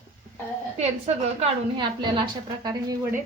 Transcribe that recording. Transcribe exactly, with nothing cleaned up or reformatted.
तेल सगळं काढून हे आपल्याला अशा प्रकारे हे वडे.